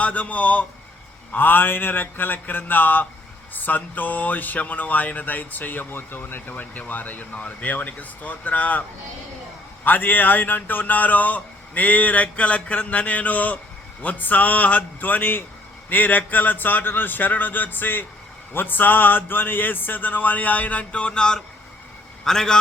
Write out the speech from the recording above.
ఆహ్లాదము ఆయన రెక్కల క్రింద సంతోషమును ఆయన దయచేయబోతూ ఉన్నటువంటి వారై ఉన్నారు. దేవునికి స్తోత్ర. అది ఆయన అంటున్నారు, నీ రెక్కల క్రింద నేను ఉత్సాహధ్వని, నీ రెక్కల చాటును శరణుజొచ్చి ఉత్సాహధ్వని చేసేదను అని ఆయన అంటూ ఉన్నారు. అనగా.